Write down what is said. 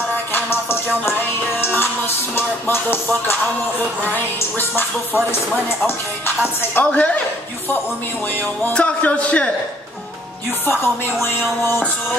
I came, I fuck your man. I'm a smart motherfucker, I want the brain. Responsible for this money, okay, I take. Okay. You fuck with me when you want. Talk your shit. You fuck on me when you want to.